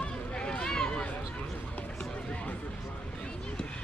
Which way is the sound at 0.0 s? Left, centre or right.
Left.